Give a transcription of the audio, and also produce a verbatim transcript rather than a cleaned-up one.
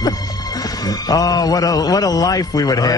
Oh, what a what a life we would have.